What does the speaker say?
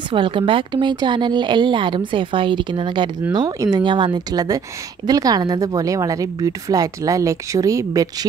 Welcome back to my channel. എല്ലാവരും സേഫായിരിക്കുന്നെന്ന് കരുതുന്നു. ഇന്ന് ഞാൻ വന്നിട്ടുള്ളത് ഇതിൽ കാണുന്നത് പോലെ വളരെ ബ്യൂട്ടിഫുൾ ആയിട്ടുള്ള ലക്ഷറി ബെഡ്ഷീറ്റ്.